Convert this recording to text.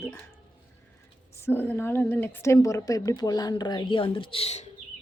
So அதனால் வந்து next time போகிறப்ப எப்படி போகலான்ற ஐடியா வந்துருச்சு.